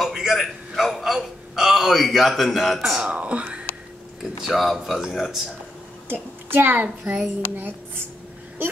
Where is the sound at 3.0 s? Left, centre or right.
Right.